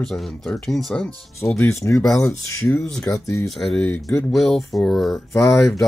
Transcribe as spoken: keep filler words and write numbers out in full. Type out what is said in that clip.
and thirteen cents. Sold these New Balance shoes. Got these at a Goodwill for five dollars.